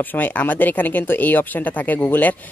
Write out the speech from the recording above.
সবসময় আমাদের এখানে কিন্তু এই অপশানটা থাকে গুগলের।